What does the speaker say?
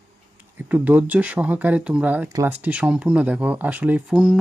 একটু ধৈর্য সহকারে তোমরা ক্লাসটি সম্পূর্ণ দেখো। আসলে পূর্ণ।